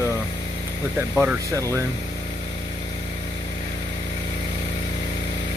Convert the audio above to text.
Let that butter settle in.